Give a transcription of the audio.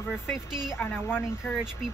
Over 50, and I want to encourage people.